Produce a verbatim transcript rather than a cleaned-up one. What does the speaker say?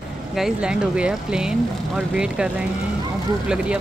Guys land हो गया plane और वेट कर रहे हैं और भूख लग रही है।